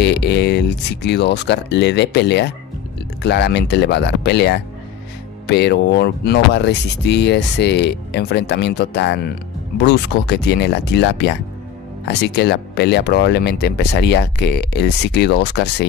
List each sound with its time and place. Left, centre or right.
0.0 s speech: left